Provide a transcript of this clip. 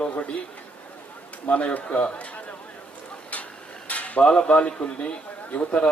లోబడి మన యొక్క బాల బాలికల్ని యువతర.